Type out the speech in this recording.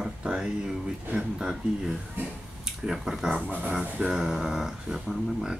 Partai weekend tadi ya. Yang pertama ada siapa namanya,